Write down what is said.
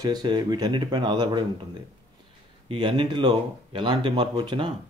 చేసే వీటన్నిటిపైన ఆధారపడి ఉంటుంది. ఈ అన్నింటిలో ఎలాంటి మార్పు వచ్చినా.